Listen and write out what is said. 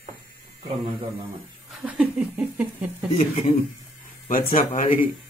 Karena, karena. You can WhatsApp Hari.